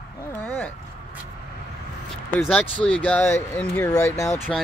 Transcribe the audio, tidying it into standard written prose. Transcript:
All right. There's actually a guy in here right now trying